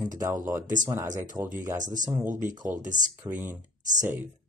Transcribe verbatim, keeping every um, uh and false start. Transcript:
To download this one. As I told you guys, this one will be called the Screen Save.